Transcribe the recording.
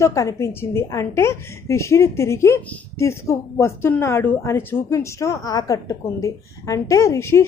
కనిపించింది. అంటే రిషిని తిరిగి తీసుకు వస్తున్నాడు అని చూపించడం ఆకట్టుకుంది. అంటే రిషి.